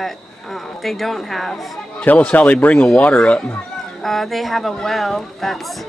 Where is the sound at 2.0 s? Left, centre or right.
Centre.